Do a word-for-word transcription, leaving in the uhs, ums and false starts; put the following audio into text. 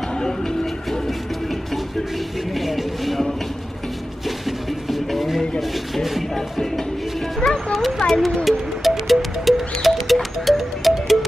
That's so funny.